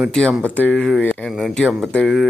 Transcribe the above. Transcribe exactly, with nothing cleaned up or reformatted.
എണ്ണൂറ്റി അമ്പത്തേഴ് രൂപ, എണ്ണൂറ്റി അമ്പത്തേഴ്.